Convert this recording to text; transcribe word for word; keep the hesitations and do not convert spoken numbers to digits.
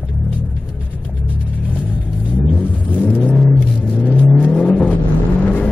(no speech)